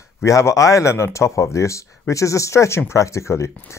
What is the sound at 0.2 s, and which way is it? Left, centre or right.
Speech, left.